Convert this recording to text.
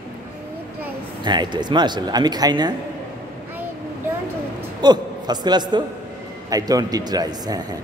I eat rice. হ্যাঁ, eat rice, মাশাআল্লাহ। আমি খাই না। I don't eat. O, first class তো। I don't eat rice. হ্যাঁ।